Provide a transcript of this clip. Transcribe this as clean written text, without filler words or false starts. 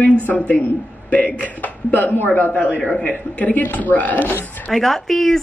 Doing something big, but more about that later. Okay, gotta get dressed. I got these.